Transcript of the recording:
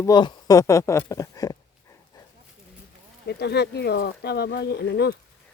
บ่ เป็นตาฮักอยู่ดอกแต่ว่าบ่อย่างนั้นเนาะ